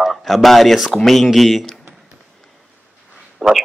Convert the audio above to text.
Habari ya siku mingi.